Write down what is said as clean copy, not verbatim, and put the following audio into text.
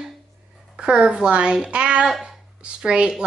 Curved line out, straight